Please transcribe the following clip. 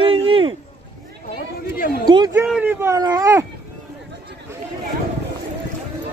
Nyinyi. Kujeni bana.